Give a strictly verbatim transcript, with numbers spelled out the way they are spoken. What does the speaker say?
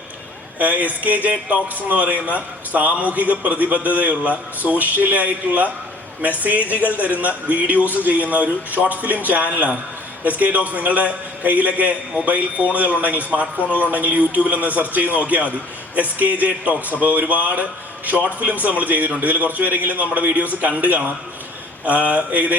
S K J talks എന്ന് പറയുന്ന സാമൂഹിക പ്രതിബദ്ധതയുള്ള സോഷ്യലായിട്ടുള്ള മെസ്സേജുകൾ തരുന്ന വീഡിയോസ് ചെയ്യുന്ന ഒരു ഷോർട്ട് ഫിലിം ചാനലാണ് S K talks. നിങ്ങളുടെ കയ്യിലൊക്കെ മൊബൈൽ ഫോണുകൾ ഉണ്ടെങ്കിൽ, സ്മാർട്ട് ഫോണുകൾ ഉണ്ടെങ്കിൽ യൂട്യൂബിലൊന്ന് സെർച്ച് ചെയ്ത് നോക്കിയാൽ മതി, S K J talks. അപ്പോൾ ഒരുപാട് ഷോർട്ട് ഫിലിംസ് നമ്മൾ ചെയ്തിട്ടുണ്ട്. ഇതിൽ കുറച്ച് പേരെങ്കിലും നമ്മുടെ വീഡിയോസ് കണ്ടു കാണാം. ആഹ് ഏകദേശം.